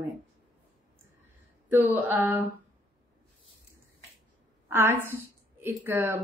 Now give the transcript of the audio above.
तो आज एक।